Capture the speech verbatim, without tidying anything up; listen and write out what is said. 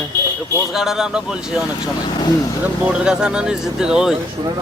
Coast গার্ডারে আমরা বলছি অনেক সময়, একদম বোর্ডের কাছে আনা নিচের দিকে ওই।